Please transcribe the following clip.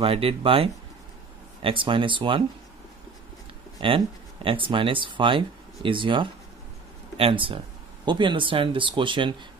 Divided by x minus 1 and x minus 5 is your answer. Hope you understand this question.